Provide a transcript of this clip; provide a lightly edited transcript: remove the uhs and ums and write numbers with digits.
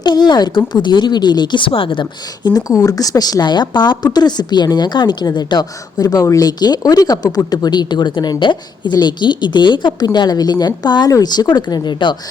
എല്ലാവർക്കും പുതിയൊരു വീഡിയോയിലേക്ക് സ്വാഗതം. ഇന്ന് കൂർഗ് സ്പെഷ്യലായ പാപ്പുട്ട് റെസിപ്പിയാണ് ഞാൻ കാണിക്കുന്നത് കേട്ടോ. ഒരു ബൗളിലേക്ക് ഒരു കപ്പ് പുട്ടുപൊടി ഇട്ട് കൊടുക്കുന്നുണ്ട്. ഇതിലേക്ക് ഇതേ കപ്പിന്റെ അളവിൽ ഞാൻ പാലൊഴിച്ച് കൊടുക്കുന്നുണ്ട് കേട്ടോ.